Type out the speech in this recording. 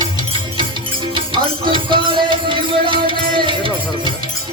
અંતકાળે જીવડાને. કેટલો ફરક પડે?